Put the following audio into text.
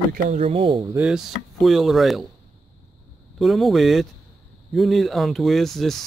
You can remove this fuel rail. To remove it, you need untwist this